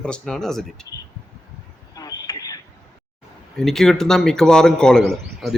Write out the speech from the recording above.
പ്രശ്നമാണ് അസിഡിറ്റി. എനിക്ക് കിട്ടുന്ന മിക്കവാറും കോളുകൾ അത്.